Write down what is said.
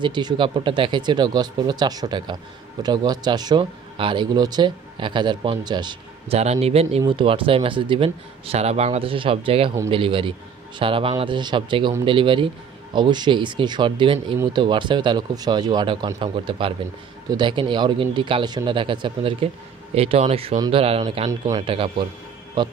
যে টিস্যু কাপড়টা দেখাচ্ছি ওটা গজ পড়বে 400 টাকা, ওটা গজ 400, আর এগুলো হচ্ছে 1050। যারা নেবেন এই মুহূর্তে হোয়াটসঅ্যাপে মেসেজ দিবেন। সারা বাংলাদেশে সব জায়গায় হোম ডেলিভারি, সারা বাংলাদেশে সব জায়গায় হোম ডেলিভারি। অবশ্যই স্ক্রিনশট দিবেন এই মুহূর্তে হোয়াটসঅ্যাপে, তাহলে খুব সহজেই অর্ডার কনফার্ম করতে পারবেন। তো দেখেন এই অর্গেন্ডি কালেকশনটা দেখাচ্ছে আপনাদেরকে, এটা অনেক সুন্দর আর অনেক আনকমন একটা কাপড়।